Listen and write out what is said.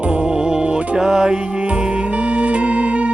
โอ้ใจหญิง